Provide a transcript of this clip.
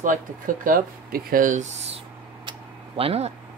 Like to cook up because why not?